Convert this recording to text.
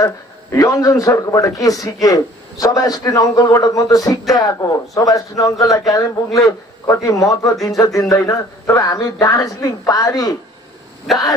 योन्जन सरकोबाट के सिकेँ, सेबास्टिन अङ्कलबाट म त सिक्दै आएको। सेबास्टिन अङ्कललाई कालिम्पोङले कति महत्त्व दिन्छ दिँदैन, तर हामी दार्जिलिङ पारी।